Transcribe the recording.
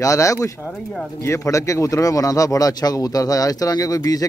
याद आया कुछ? सारे ही याद। ये फड़क के कबूतर में बना था, बड़ा अच्छा कबूतर था यार। इस तरह के कोई 20।